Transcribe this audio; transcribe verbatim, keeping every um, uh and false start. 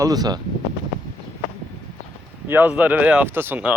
Halı saha. Yazları veya hafta sonları.